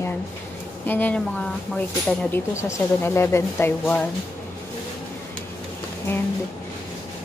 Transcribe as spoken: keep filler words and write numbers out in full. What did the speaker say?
Yan. Yan yan yung mga makikita nyo dito sa seven eleven Taiwan. And